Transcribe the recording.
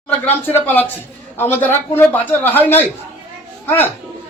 আমরা গ্রাম ছেড়ে পালাচ্ছি, আমাদের আর কোনো বাঁচার রেহাই নাই। হ্যাঁ।